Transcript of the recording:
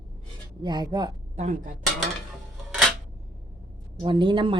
ยายก็ตั้งกระทะ วันนี้น้ำมัน